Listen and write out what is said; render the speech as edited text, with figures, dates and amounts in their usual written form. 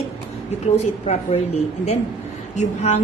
You close it properly and then you hang.